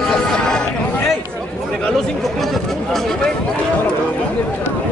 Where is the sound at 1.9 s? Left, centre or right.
Centre.